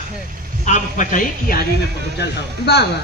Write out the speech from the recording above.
अब पचई की आरी में पहुंचल हो। बाबा।